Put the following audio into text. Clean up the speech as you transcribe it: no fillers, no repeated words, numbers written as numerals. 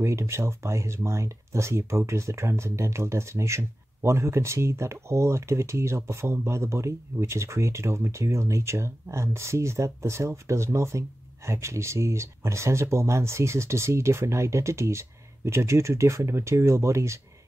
Himself by his mind. Thus he approaches the transcendental destination. One who can see that all activities are performed by the body, which is created of material nature, and sees that the self does nothing, actually sees. When a sensible man ceases to see different identities, which are due to different material bodies,